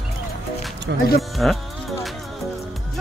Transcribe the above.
Huh?